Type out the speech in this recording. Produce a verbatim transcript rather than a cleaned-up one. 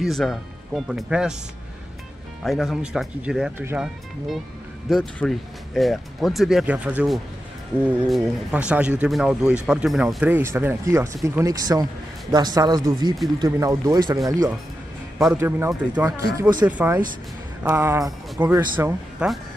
Visa Company Pass. Aí nós vamos estar aqui direto já no Duty Free. É, quando você vier aqui fazer o, o, o passagem do Terminal dois para o Terminal três, tá vendo aqui, ó? Você tem conexão das salas do V I P do Terminal dois, tá vendo ali, ó? Para o Terminal três. Então aqui que você faz a conversão, tá?